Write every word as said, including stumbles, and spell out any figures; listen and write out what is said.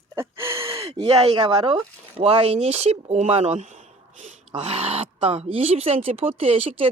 이 아이가 바로 와인이 십오만 원. 아따, 이십 센티미터 포트에 식재.